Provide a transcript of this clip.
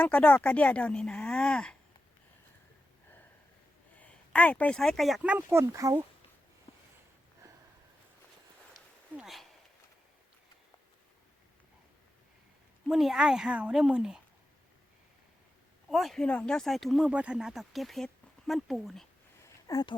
กระดอกกระเดียเดี๋ยวนี้นะ อ้ายไปไสก็อยากนำก้นเขา มื้อนี้อ้ายห่าวได้อมื้อนี้ โอ้ยพี่น้องอย่าใส่ถุงมือบ่ถนัดดอกเก็บเห็ดมันปูนี่ เอาถ